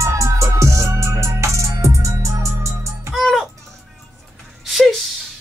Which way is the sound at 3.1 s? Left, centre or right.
Centre.